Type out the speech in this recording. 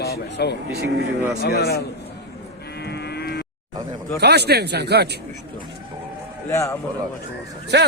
Abi sağ ol. İşin gücün rast gelsin. Allah razı olsun. Kaç dedin sen kaç? La aman. Sen.